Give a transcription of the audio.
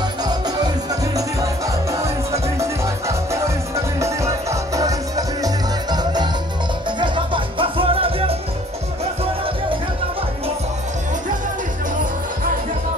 (no speech)